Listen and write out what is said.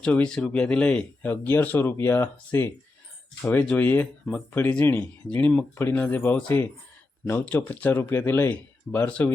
120 રૂપિયાથી લઈ 1100 રૂપિયા છે. હવે જોઈએ મગફળી ઝીણી. ઝીણી મગફળીના જે ભાવ છે 950 રૂપિયાથી લઈ 1220.